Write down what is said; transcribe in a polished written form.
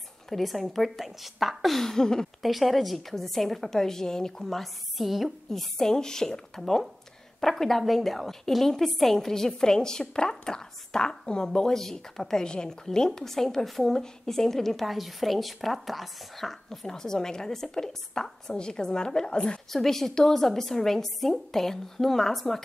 Por isso é importante, tá? Terceira dica, use sempre papel higiênico macio e sem cheiro, tá bom? Pra cuidar bem dela. E limpe sempre de frente pra trás, tá? Uma boa dica, papel higiênico limpo, sem perfume e sempre limpar de frente pra trás. Ah, no final vocês vão me agradecer por isso, tá? São dicas maravilhosas. Substitua os absorventes internos, no máximo a